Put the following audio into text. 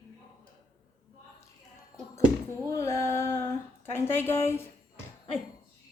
Coca-Cola. Kain tayo, guys. Ay.